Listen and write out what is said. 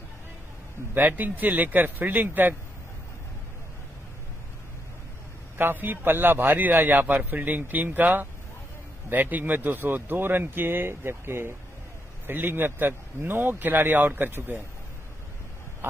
Batting से लेकर fielding तक काफी पल्ला भारी रहा यहाँ पर फील्डिंग टीम का। बैटिंग में 202 रन किए, जबकि फील्डिंग में अब तक 9 खिलाड़ी आउट कर चुके हैं।